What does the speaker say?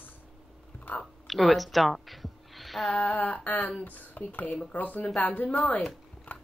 Oh, it's dark. And we came across an abandoned mine.